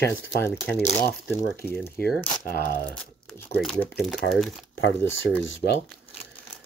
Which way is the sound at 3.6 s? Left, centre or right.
Centre.